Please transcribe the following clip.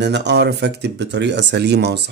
أنا اعرف اكتب بطريقة سليمة وصحيحة.